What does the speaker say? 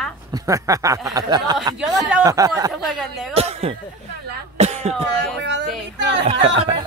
No, yo no sé cómo se juega el negocio. Pero.